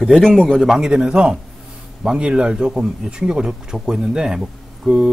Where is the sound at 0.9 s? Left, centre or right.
Centre.